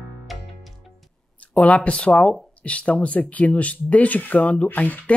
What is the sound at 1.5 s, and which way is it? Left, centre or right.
Speech, left.